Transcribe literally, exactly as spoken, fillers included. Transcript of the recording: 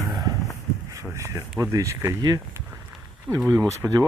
Що ще? Водичка є. Ну і будемо сподіватися.